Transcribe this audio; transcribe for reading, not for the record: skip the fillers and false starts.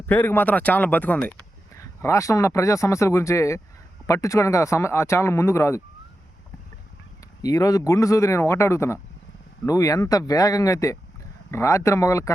పేరుకి మాత్రం ఆ ఛానల్ బతుకుంది. రాష్ట్రంలో ఉన్న ప్రజా సమస్యల గురించి పట్టించుకోవడానికి ఆ ఛానల్ ముందుకు రాదు. ఈరోజు గుండు సూది నేను ఒకటి అడుగుతున్నా, నువ్వు ఎంత వేగంగా అయితే రాత్రి మొగలు.